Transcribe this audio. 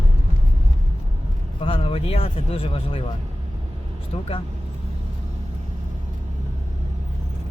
Поганого водія — це дуже важлива штука.